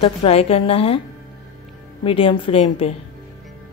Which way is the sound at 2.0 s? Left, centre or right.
Centre.